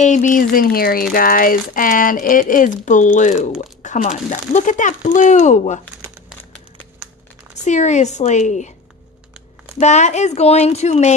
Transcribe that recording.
Babies in here, you guys, and it is blue. Come on, look at that blue. Seriously. That is going to make